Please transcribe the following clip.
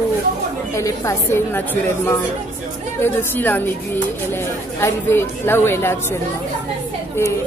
Elle est passée naturellement et de fil en aiguille, elle est arrivée là où elle est actuellement. Et